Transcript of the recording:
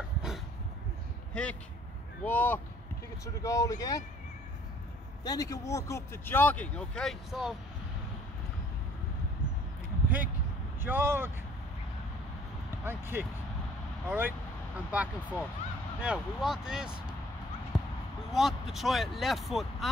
Pick, walk, kick it through the goal again. Then you can work up to jogging, okay? So you can pick, jog, and kick, all right? And back and forth. Now, we want to try it left foot.